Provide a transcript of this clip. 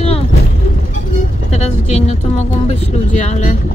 No, teraz w dzień no to mogą być ludzie, ale.